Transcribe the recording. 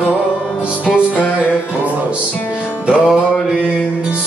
Розпускає коси до лісу.